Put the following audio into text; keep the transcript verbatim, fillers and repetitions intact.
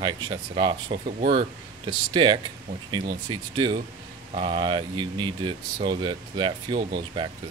Height shuts it off. So if it were to stick, which needle and seats do, uh, you need to so that that fuel goes back to